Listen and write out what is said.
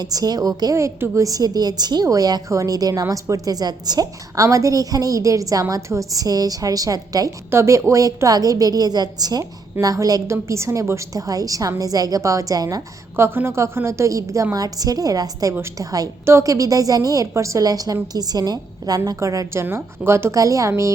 ওকেও একটু গুছিয়ে দিয়েছি। ও এখন ঈদের নামাজ পড়তে যাচ্ছে। আমাদের এখানে ঈদের জামাত হচ্ছে 7:30টায়, তবে ও একটু আগেই বেরিয়ে যাচ্ছে, না হলে একদম পিছনে বসতে হয়, সামনে জায়গা পাওয়া যায় না। কখনো কখনো তো ঈদগাহ মাঠ ছেড়ে রাস্তায় বসতে হয়। তো ওকে বিদায় জানিয়ে এরপর চলে আসলাম কিচেনে রান্না করার জন্য। গতকালই আমি